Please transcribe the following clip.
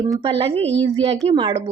ಸಿಂಪಲ್ಲಾಗಿ ಈಸಿಯಾಗಿ ಮಾಡ್ಬೋದು.